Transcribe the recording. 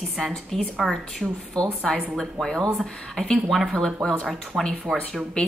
Scent. These are two full-size lip oils. I think one of her lip oils are 24, so you're